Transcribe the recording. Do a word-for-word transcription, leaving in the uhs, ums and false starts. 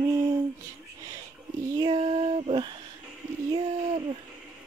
Yab, yab.